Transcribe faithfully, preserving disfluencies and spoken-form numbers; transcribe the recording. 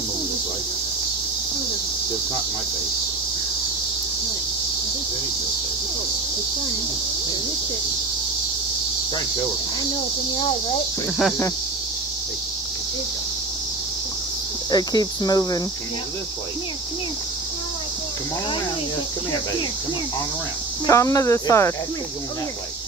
Over this way. It's not in my face. It ain't your face. It's burning. Turn it. Trying to show her. I know, it's in your eyes, right? Hey, It keeps moving. Come over this way. Come here, come here. No, I can't. Come on around. Yes, come here, baby. Come on around. Come to this side. It's actually going that way.